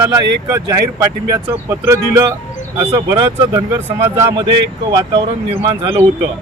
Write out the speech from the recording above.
एक जाहीर पाठिंब्याचं पत्र दिलं. असं बरंच धनगर समाजामध्ये एक वातावरण निर्माण झालं होतं.